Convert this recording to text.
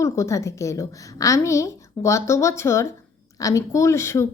কোথা থেকে এলো? আমি গত বছর কুল।